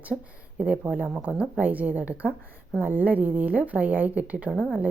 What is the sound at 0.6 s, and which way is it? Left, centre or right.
A woman's voice, right.